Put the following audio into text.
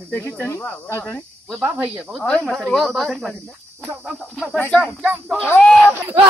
देखी तनी, का तनी? वो बा भैया, बहुत बड़ी मछली है, बहुत बड़ी मछली। उठा, उठा, उठा, उठा, उठा, उठा।